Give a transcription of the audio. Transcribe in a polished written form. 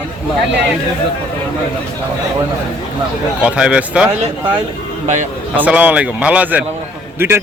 কথায় ব্যস্ত। আসসালামু আলাইকুম, ভালো আছেন? দুইটার।